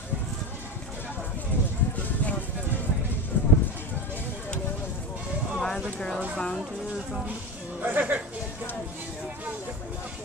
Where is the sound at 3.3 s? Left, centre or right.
Left.